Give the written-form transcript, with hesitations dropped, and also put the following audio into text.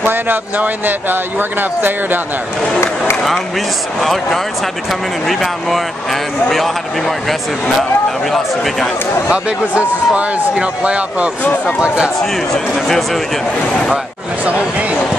Plan up knowing that you weren't going to have Thayer down there? Our guards had to come in and rebound more, and we all had to be more aggressive now that we lost the big guys. How big was this as far as, you know, playoff hopes and stuff like that? It's huge. It feels really good. All right. It's the whole game.